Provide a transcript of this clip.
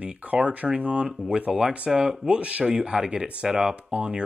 The car turning on with Alexa. We'll show you how to get it set up on your